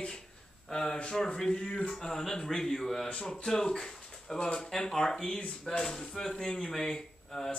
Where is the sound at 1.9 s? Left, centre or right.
Centre.